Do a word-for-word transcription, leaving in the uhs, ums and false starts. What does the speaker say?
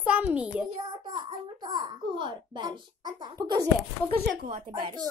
Сам вміє. Кого береш? Покажи, покажи, кого ти береш.